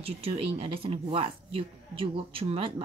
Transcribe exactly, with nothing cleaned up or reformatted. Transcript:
You doing doesn't work. You you work too much.